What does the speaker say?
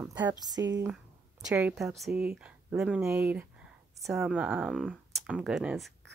Pepsi, cherry Pepsi, lemonade, some, oh my goodness,